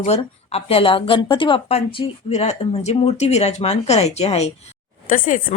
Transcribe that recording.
आपल्याला गणपती बाप्पांची म्हणजे मूर्ती विराजमान करायची आहे. तसेच.